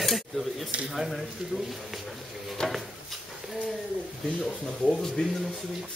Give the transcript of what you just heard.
Dat we eerst die haar naar rechter doen. Binden of naar boven binden of zoiets.